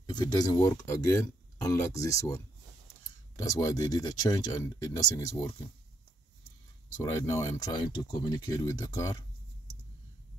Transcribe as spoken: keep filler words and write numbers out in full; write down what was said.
If it doesn't work again, unlock this one. That's why they did a change and it, nothing is working. So right now I'm trying to communicate with the car.